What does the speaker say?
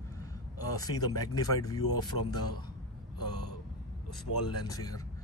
See the magnified view from the small lens here.